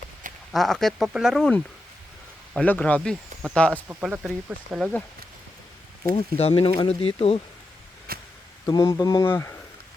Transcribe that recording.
Aakyat pa pala ron. Ala, grabe. Mataas pa pala, trippers talaga. Oh, ang dami ng ano dito, oh. Tumumba mga.